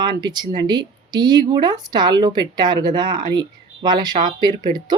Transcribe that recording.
అనిపించిందండి. టీ కూడా స్టాల్లో పెట్టారు కదా అని వాళ్ళ షాప్ పేరు పెడుతూ.